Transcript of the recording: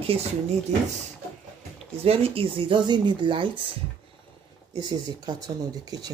Case you need it. It's very easy, it doesn't need light. This is the carton of the kitchen.